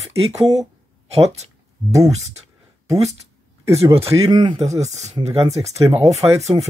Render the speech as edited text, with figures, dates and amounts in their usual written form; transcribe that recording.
Eco, Hot, Boost. Boost ist übertrieben, das ist eine ganz extreme Aufheizung.